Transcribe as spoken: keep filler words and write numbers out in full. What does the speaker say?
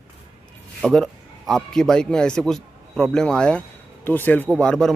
अगर आपकी बाइक में ऐसे कुछ प्रॉब्लम आया तो सेल्फ को बार बार।